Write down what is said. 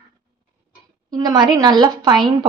இந்த மாதிரி நல்லா ஃபைன்.